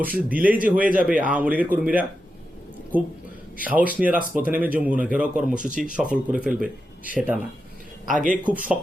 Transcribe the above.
দিলেই যে হয়ে যাবে, আওয়ামী লীগের কর্মীরা খুব সাহস নিয়ে রাজপথে নেমে যমুনা ঘেরাও কর্মসূচি সফল করে ফেলবে, সেটা না। আগে খুব শক্ত।